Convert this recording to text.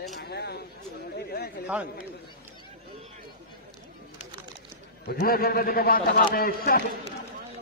उजवे गेंदबाजी का बात में।